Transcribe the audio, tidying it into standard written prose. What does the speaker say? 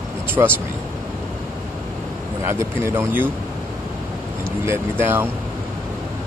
But trust me, when I depended on you and you let me down,